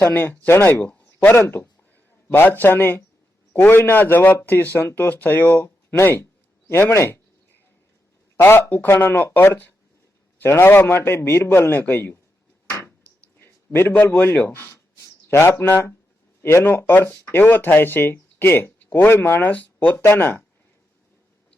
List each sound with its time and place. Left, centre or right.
0.0 s a man's voice: left
0.9 s a sound: left
1.4 s a man's voice: left
6.7 s a man's voice: left
8.4 s a man's voice: left
13.4 s a man's voice: left
20.0 s a man's voice: left